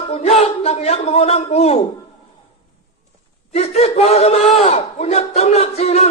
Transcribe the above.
Konyak nang yak me ngohnangpu. District pha kema, Konyak tamlak shinang.